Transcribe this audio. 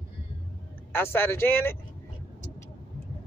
Outside of Janet?